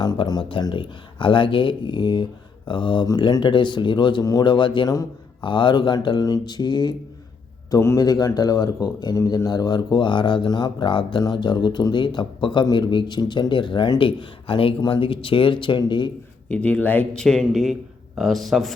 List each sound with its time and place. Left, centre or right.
0.0 s speech: left
4.2 s a man's voice: left
4.4 s speech: left
6.2 s speech: left
7.8 s a man's voice: left
8.0 s speech: left
11.2 s speech: left
16.5 s speech: centre
17.2 s speech: centre